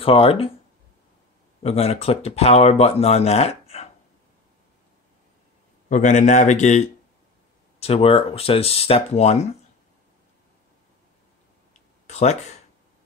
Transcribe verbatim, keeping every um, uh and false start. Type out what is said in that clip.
Card. We're going to click the power button on that. We're going to navigate to where it says step one. Click.